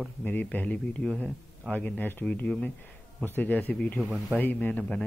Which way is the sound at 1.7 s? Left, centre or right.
Centre.